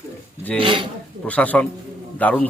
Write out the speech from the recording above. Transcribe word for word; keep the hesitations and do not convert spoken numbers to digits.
যে প্রশাসন দারুণ।